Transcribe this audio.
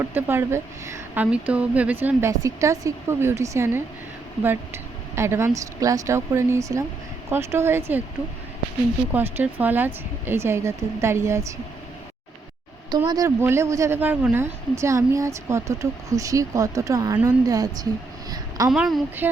করতে পারবে। আমি তো ভেবেছিলাম বেসিকটা শিখবো বিউটিশিয়ানের, বাট অ্যাডভান্সড ক্লাসটাও করে নিয়েছিলাম। কষ্ট হয়েছে একটু, কিন্তু কষ্টের ফল আজ এই জায়গাতে দাঁড়িয়ে আছি। তোমাদের বলে বোঝাতে পারবো না যে আমি আজ কতটা খুশি, কতটা আনন্দে আছি। আমার মুখের।